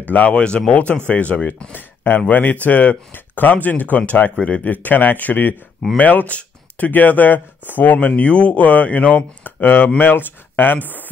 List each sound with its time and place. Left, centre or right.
0.1 s speech: left
8.1 s speech: centre